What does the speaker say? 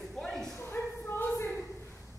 Place. Oh, I'm frozen.